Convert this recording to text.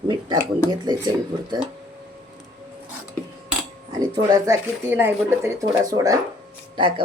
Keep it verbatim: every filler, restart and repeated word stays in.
मीठ टाकून घेतलं आहे चवीपुरतं आणि थोडासा, किती नाही बोललं तरी थोडा सोडा टाका.